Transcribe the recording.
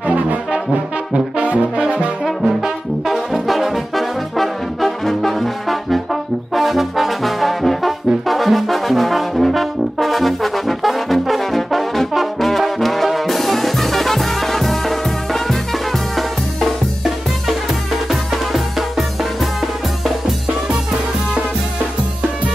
(no speech)